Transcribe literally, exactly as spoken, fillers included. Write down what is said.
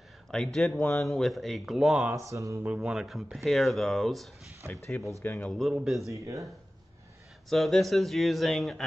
I did one with a gloss, and we want to compare those. My table's getting a little busy here. So this is using